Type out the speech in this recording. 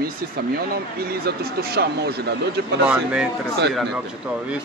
Emisiji sa Mionom ili zato što Ša može da dođe pa da se Ne interesira me uopće to.